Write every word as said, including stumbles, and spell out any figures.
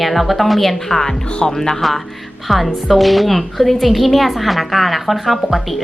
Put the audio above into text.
เราก็ต้องเรียนผ่านคอมนะคะ ผ่านซูม คือจริงๆที่เนี่ยสถานการณ์อะค่อนข้างปกติ